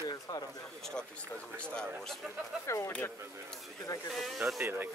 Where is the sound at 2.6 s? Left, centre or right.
Left.